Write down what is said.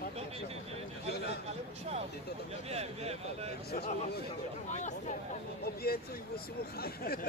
Ale musiałem. Ja wiem, ale... Obiecuj mu, słuchaj.